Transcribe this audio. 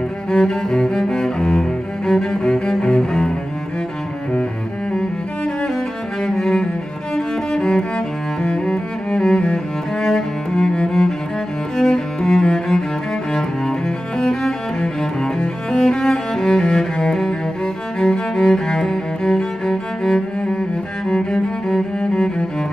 (no speech)